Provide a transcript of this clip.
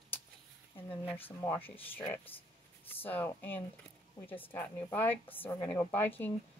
And then there's some washi strips. So, and we just got new bikes, so we're going to go biking.